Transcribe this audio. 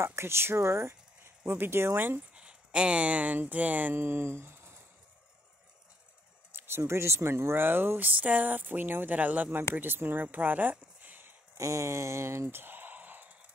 Couture we'll be doing. And then some Brutus Monroe stuff. We know that I love my Brutus Monroe product. And